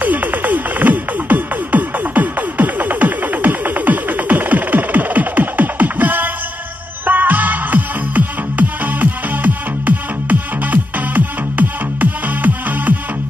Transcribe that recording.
(no speech)